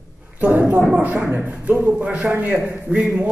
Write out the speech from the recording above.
To je to vprašanje. Drugo vprašanje, mi.